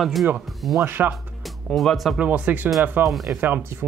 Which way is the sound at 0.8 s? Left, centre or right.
Right.